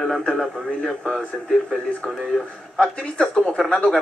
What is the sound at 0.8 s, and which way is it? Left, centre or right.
Speech, left.